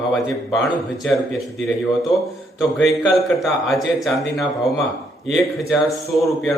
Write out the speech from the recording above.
ભાવ આજે 92,000 રૂપિયા સુધી રહ્યો હતો. તો ગઈકાલ કરતા આજે ચાંદીના ભાવમાં 1100 રૂપિયા.